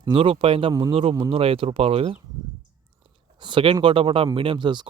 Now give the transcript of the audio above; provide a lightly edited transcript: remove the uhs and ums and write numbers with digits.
100 ರೂಪಾಯಿಂದ 300, 350 ರೂಪಾಯಿ ಇದೆ. Second quality tomato medium size.